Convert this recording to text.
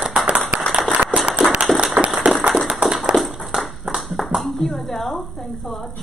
Thank you, Adele. Thanks a lot.